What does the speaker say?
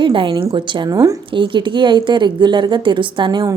డైనింగ్కి వచ్చాను. ఈ కిటికీ అయితే రెగ్యులర్గా తెరుస్తానే.